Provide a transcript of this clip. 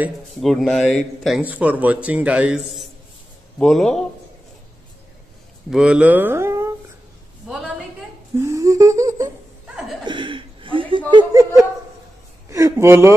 Good night, thanks for watching guys. बोलो बोलो। बोलो नहीं के बोलो। बोलो।